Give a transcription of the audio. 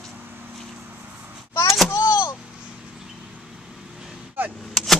Fire in the hole!